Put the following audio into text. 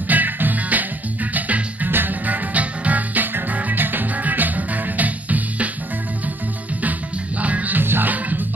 (no speech)